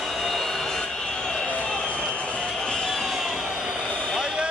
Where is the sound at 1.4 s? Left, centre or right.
Left.